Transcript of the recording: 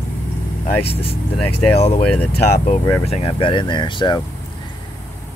Ice the next day all the way to the top over everything I've got in there. So.